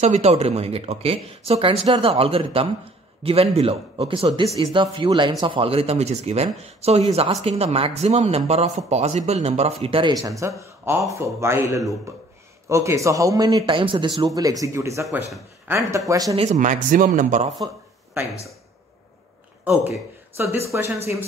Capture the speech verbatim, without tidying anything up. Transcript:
So without removing it. Okay, so consider the algorithm given below. Okay, so this is the few lines of algorithm which is given. So he is asking the maximum number of possible number of iterations of while loop. Okay, so how many times this loop will execute is the question, and the question is maximum number of times. Okay, so this question seems